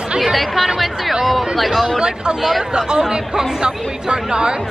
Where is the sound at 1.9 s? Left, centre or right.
Right.